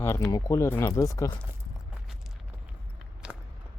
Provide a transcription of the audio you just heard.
Гарному кольорі, на дисках.